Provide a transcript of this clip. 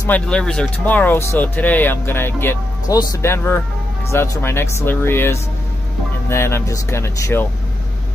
My deliveries are tomorrow, so today I'm gonna get close to Denver because that's where my next delivery is, and then I'm just gonna chill.